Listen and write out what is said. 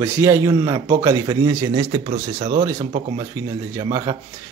Pues sí hay una poca diferencia en este procesador, es un poco más fino el del Yamaha.